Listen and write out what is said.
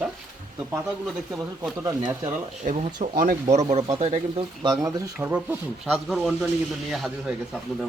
তো পাতাগুলো দেখতে পাচ্ছেন কতটা ন্যাচারাল এবং হচ্ছে অনেক বড় বড় পাতা। এটা কিন্তু বাংলাদেশের সর্বপ্রথম সাজঘর 120 কিন্তু নিয়ে হাজির হয়ে গেছে আপনাদের।